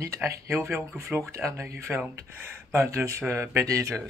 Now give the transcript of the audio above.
Niet echt heel veel gevlogd en gefilmd. Maar dus bij deze.